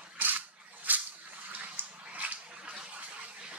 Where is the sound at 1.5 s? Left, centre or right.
Right.